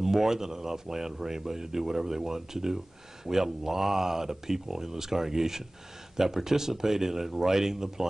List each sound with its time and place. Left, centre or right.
0.0 s speech: centre